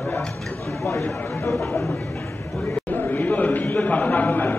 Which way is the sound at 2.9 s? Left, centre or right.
Left.